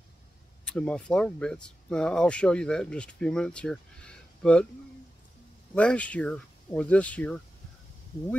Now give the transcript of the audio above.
in my flower beds. Now, I'll show you that in just a few minutes here. But last year, or this year, we